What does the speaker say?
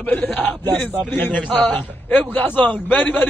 Please, please. Ebuka song, very, very.